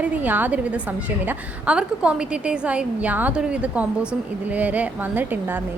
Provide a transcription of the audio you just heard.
യാതൊരുവിധ സംശയമില്ല. അവർക്ക് കോമ്പറ്റീറ്റേഴ്സായി യാതൊരുവിധ കോമ്പോസും ഇതിലുവരെ വന്നിട്ടുണ്ടായിരുന്നില്ല.